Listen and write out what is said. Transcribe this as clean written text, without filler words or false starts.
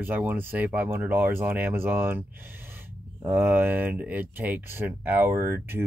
I want to say $500 on Amazon. And it takes an hour to